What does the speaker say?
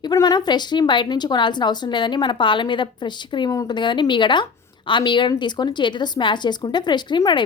ఇప్పుడు మనం fresh cream బయట నుంచి కొనాల్సిన అవసరం లేదండి. మన పాల మీద ఫ్రెష్ క్రీమ్ ఉంటుంది కదండి, మీగడ, ఆ మీగడని తీసుకొని చేతితో స్మాష్ చేసుకుంటే fresh cream ready.